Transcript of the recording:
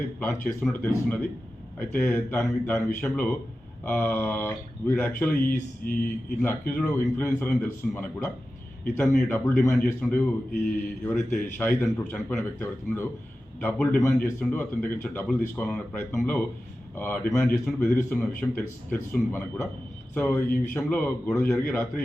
Plan చేస్తున్నట్టు తెలుస్తున్నది. అయితే దాని విషయంలో వీడు యాక్చువల్లీ ఈ ఇందులో అక్యూజ్డ్ ఇన్ఫ్లుయెన్సర్ అని తెలుస్తుంది మనకు కూడా. ఇతన్ని డబ్బులు డిమాండ్ చేస్తుండు. ఈ ఎవరైతే షాహిద్ అంటూ చనిపోయిన వ్యక్తి ఎవరైతే ఉన్నాడో డబ్బులు డిమాండ్ చేస్తుండు. అతని దగ్గర నుంచి డబ్బులు తీసుకోవాలనే ప్రయత్నంలో డిమాండ్ చేస్తుండు, బెదిరిస్తున్న విషయం తెలుస్తుంది మనకు కూడా. సో ఈ విషయంలో గొడవ జరిగి రాత్రి.